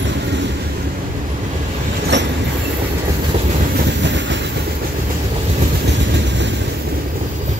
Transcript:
(no speech)